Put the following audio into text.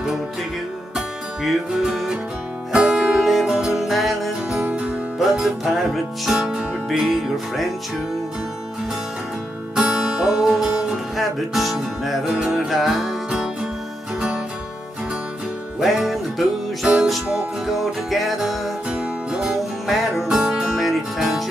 To you, you would have to live on an island, but the pirates would be your friend too. Old habits never die. When the booze and the smoking go together, no matter how many times.